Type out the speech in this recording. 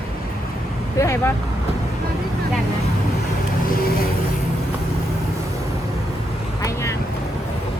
ซื้อให้ปะ ได้นะ ไปงาน